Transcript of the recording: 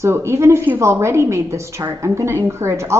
So even if you've already made this chart, I'm going to encourage all